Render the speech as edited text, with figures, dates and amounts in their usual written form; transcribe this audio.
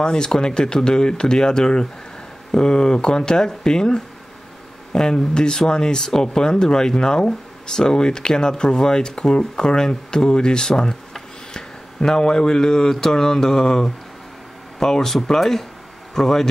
One is connected to the other contact pin, and this one is opened right now, so it cannot provide current to this one. Now I will turn on the power supply, provide.